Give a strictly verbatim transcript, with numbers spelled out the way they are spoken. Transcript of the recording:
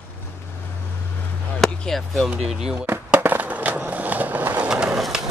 Alright, you can't film, dude. You.